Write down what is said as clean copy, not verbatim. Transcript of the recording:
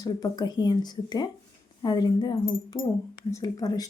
ಸ್ವಲ್ಪ ಕಹಿ ಅನಿಸುತ್ತೆ. ಆದ್ದರಿಂದ ಉಪ್ಪು ಒಂದು ಸ್ವಲ್ಪ.